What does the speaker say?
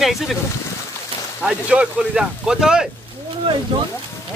আহিছে দেখোন। জয় কলিজা। ক'ত ঐ?